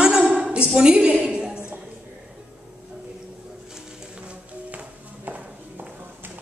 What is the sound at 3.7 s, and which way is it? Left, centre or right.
Music, centre.